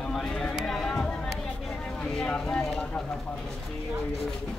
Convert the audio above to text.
María que y arrumbó la casa para Rocío y el.